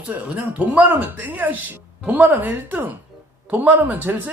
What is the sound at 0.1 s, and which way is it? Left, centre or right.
A man's voice, right.